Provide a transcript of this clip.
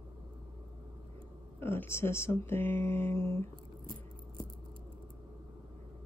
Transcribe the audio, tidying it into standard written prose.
It says something.